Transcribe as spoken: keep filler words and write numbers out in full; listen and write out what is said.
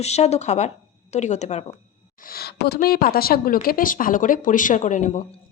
সুস্বাদু খাবার তৈরি করতে পারবো। প্রথমে এই পাতা শাকগুলোকে বেশ ভালো করে পরিষ্কার করে নেব।